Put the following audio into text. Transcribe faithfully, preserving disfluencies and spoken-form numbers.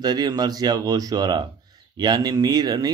तरीन मर्सिया गो शोरा, यानी मीर।